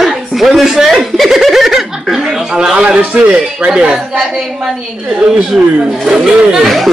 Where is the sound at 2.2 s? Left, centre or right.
Centre.